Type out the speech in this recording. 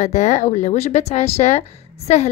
غداء ولا وجبة عشاء سهلة.